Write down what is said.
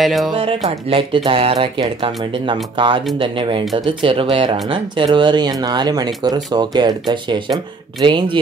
ചെറുപയർ കട്ട്ലറ്റ് തയ്യാറാക്കി എടുക്കാൻ വേണ്ടി നമുക്ക് ആദ്യം തന്നെ വേണ്ടത് ചെറുപയറാണ്. ചെറുപയർ ഞാൻ 4 മണിക്കൂർ സോക്ക് എടുത്ത ശേഷം ഡ്രെയിൻ.